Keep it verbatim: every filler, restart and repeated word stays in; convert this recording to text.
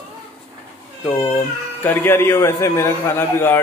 तो कर क्या रही हो वैसे? मेरा खाना बिगाड़।